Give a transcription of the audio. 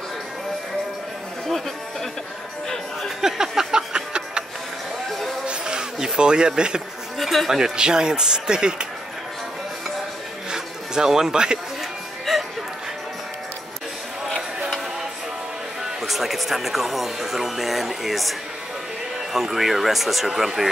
You full yet, babe? On your giant steak. Is that one bite? Looks like it's time to go home. The little man is hungry or restless or grumpy.